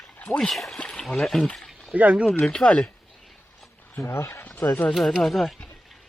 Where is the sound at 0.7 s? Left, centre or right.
Centre.